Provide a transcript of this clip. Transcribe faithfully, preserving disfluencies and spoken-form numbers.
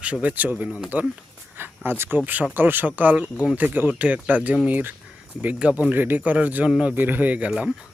শুভেচ্ছা অভিনন্দন। আজ খুব সকাল সকাল ঘুম থেকে উঠে একটা জমির বিজ্ঞাপন রেডি করার জন্য বের হয়ে গেলাম।